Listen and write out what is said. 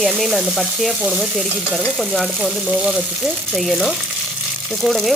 எண்ணெயில் அந்த பச்சையாக போடும்போது தெரிக்குது பாருங்கள். கொஞ்சம் அடுப்பை வந்து லோவாக வச்சுட்டு செய்யணும். இது கூடவே.